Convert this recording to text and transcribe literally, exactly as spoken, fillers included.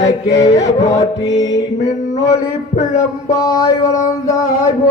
விளக்கே போற்றி. மின்னொளி பிழம்பாய் வளர்ந்தாய்.